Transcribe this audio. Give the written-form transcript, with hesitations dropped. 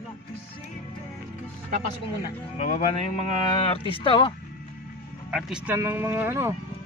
Papasok ko muna. Bababa na yung mga artista, oh. Artista ng mga ano.